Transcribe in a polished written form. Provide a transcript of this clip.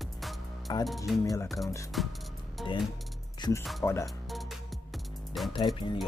Add Gmail account, then choose other, then type in your